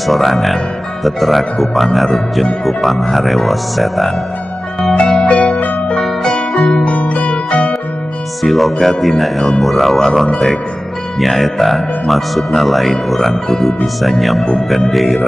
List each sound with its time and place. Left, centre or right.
0.0 s speech: centre
4.9 s music: centre
8.5 s speech: centre